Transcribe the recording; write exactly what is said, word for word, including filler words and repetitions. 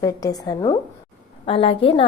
పెట్టేశాను. అలాగే నా.